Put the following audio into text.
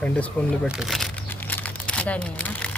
2 స్పూన్లు పెట్టు. ధనియా.